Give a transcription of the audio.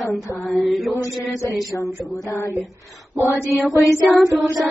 叹，如是最上诸大愿。我今回向诸善。